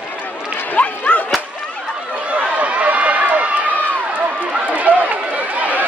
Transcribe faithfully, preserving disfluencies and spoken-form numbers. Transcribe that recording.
Let's go, D J!